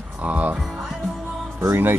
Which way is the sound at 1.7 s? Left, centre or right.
Right.